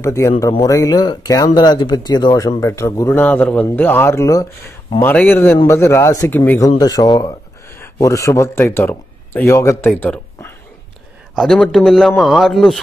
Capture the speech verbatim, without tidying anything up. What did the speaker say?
என்ற முறையில் கேந்திராதிபத்திய தோஷம் பெற்ற குருநாதர் வந்து ஆறில் மறையிறது என்பது ராசிக்கு மிகுந்த சோ ஒரு சுபத்தை தரும், யோகத்தை தரும். அது மட்டும் இல்லாமல் ஆறில்.